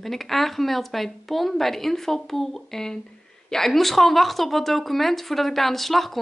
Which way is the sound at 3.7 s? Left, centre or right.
Centre.